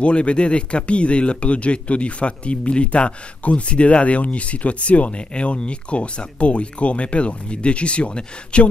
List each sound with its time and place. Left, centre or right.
0.0 s speech: left